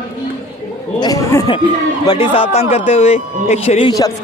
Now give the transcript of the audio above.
भट्टी साहब तंग करते हुए एक शरीफ शख्स।